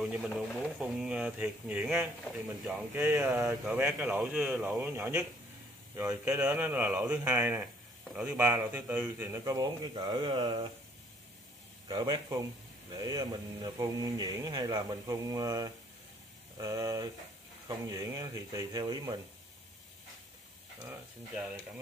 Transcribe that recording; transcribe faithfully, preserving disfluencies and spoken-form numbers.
Như mình muốn phun thiệt nhuyễn á, thì mình chọn cái cỡ bét cái lỗ lỗ nhỏ nhất, rồi cái đến đó là lỗ thứ hai nè, lỗ thứ ba, lỗ thứ tư, thì nó có bốn cái cỡ cỡ bét phun để mình phun nhuyễn hay là mình phun uh, không nhuyễn thì tùy theo ý mình. Đó, xin chào và cảm ơn.